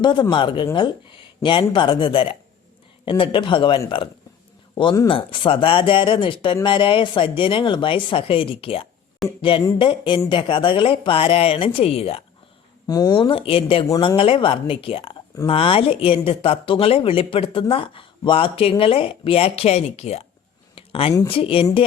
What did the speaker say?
9 മാർഗങ്ങൾ ഞാൻ പറഞ്ഞു തരാം. എന്നിട്ട് ഭഗവാൻ പറഞ്ഞു: 1. സദാചാരനിഷ്ഠന്മാരായ സജ്ജനങ്ങളുമായി സഹകരിക്കുക. 2. എന്റെ കഥകളെ പാരായണം ചെയ്യുക. 3. എന്റെ ഗുണങ്ങളെ വർണ്ണിക്കുക. 4. എന്റെ തത്വങ്ങളെ വെളിപ്പെടുത്തുന്ന വാക്യങ്ങളെ വ്യാഖ്യാനിക്കുക. 5. എന്റെ